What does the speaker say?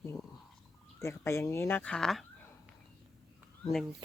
นี่ เรียกไปอย่างนี้นะคะ หนึ่ง